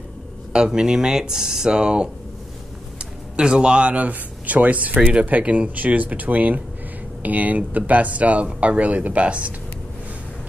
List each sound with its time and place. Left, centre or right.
0.5 s speech: centre
3.3 s speech: centre